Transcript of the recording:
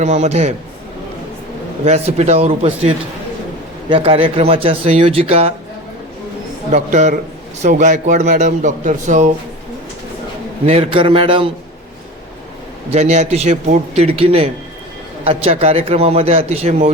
कार्यक्रमामध्ये व्यासपीठावर उपस्थित या कार्यक्रमाच्या संयोजिका डॉक्टर सौ गायकवाड मॅडम, डॉक्टर सौ नेरकर मॅडम, ज्यांनी अतिशय पोटतिडकीने आजच्या कार्यक्रमामध्ये अतिशय.